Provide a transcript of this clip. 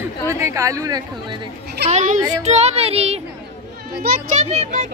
वो देख आलू रखा हुआ है, देख। आलू, स्ट्रॉबेरी। बच्चा भी।